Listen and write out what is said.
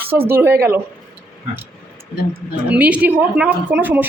আফসোস দূর হয়ে গেল। মিষ্টি হোক না হোক কোনো সমস্যা।